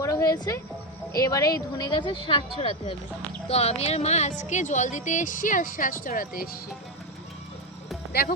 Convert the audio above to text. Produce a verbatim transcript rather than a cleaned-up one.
বড় হয়েছে। এবারে এই ধনে গাছের শ্বাস ছড়াতে হবে। তো আমি আর মা আজকে জল দিতে এসেছি আর শ্বাস ছড়াতে এসেছি। দেখো।